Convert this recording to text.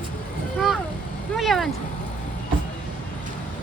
હા, શું લેવાનું છે?